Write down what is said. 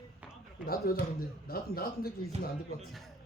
나도 여자 근데 나 같은 새끼 있으면 안 될 것 같아.